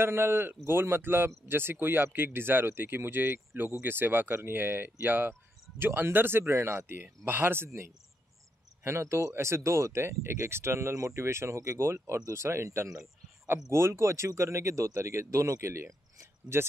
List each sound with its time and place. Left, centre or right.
0.0 s speech: right
7.0 s speech: right